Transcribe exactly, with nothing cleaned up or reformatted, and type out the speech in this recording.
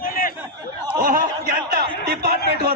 ಓಹೋ, ಎಂತ ಡಿಪಾರ್ಟ್ಮೆಂಟ್.